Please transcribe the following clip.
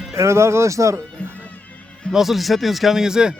Evet arkadaşlar, nasıl hissettiniz kendinizi?